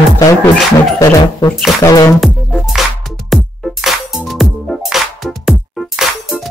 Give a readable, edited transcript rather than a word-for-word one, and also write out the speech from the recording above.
Görüşmek üzere. Hoşçakalın.